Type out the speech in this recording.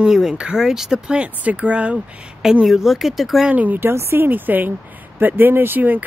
You encourage the plants to grow, and you look at the ground and you don't see anything, but then as you